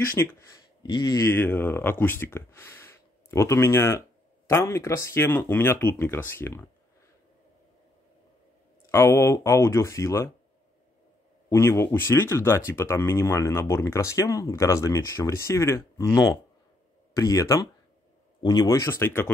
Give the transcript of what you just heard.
Шник и акустика. Вот у меня там микросхема, у меня тут микросхема. А у аудиофила, у него усилитель, да, типа там минимальный набор микросхем, гораздо меньше, чем в ресивере, но при этом у него еще стоит какой-то